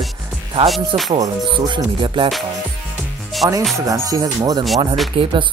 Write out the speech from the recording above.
Thousands of followers on the social media platforms. On Instagram, she has more than 100k plus.